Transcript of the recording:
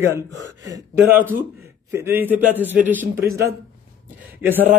ደራርቱ የኢትዮጵያ አትሌቲክስ ፌዴሬሽን ፕሬዚዳንት የሰራ።